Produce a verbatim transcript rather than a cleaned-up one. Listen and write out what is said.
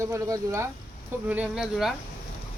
এনেকুৱা যোৰা, খুব ধুনীয়া ধুনীয়া যোৰা।